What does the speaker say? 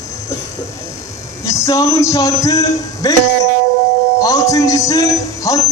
İslam'ın şartı 5, altıncısı.